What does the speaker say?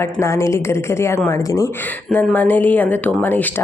But ನಾನಿಲ್ಲಿ ಗರಿಗರಿಯಾಗಿ ಮಾಡಿದ್ದೀನಿ. ನನ್ನ ಮನೇಲಿ ಅಂದರೆ ತುಂಬಾ ಇಷ್ಟ.